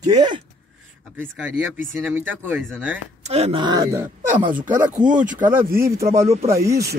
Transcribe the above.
Quê? A pescaria, a piscina é muita coisa, né? É nada. Ah, mas o cara curte, o cara vive, trabalhou pra isso.